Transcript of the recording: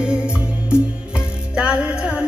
ใจฉัน